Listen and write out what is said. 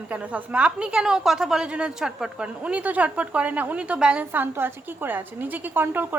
কেন সবসময়? আপনি কেন কথা বলার জন্য ছটপট করেন? উনি তো ছটপট করেন না, উনি তো ব্যালেন্স শান্ত আছে, কি করে আছে? নিজেকে কন্ট্রোল করে।